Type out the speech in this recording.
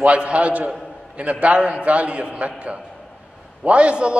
Wife Hajar in a barren valley of Mecca. Why is Allah